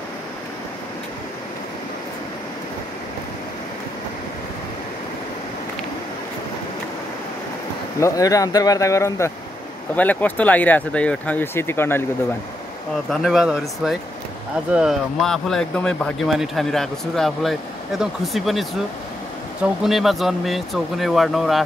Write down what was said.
ल एउटा अन्तर्वार्ता गरौँ त, तपाईँलाई कस्तो लागिरहेछ त यो ठाउँ, यो सेती कर्णालीको दोभान? धन्यवाद हरिश भाइ। आज म आफूलाई एकदमै भाग्यमानी ठानिरहेको छु र आफूलाई एकदम खुसी पनि छु। चौकुनेमा जन्मे, चौकुने वार्ड नम्बर 8।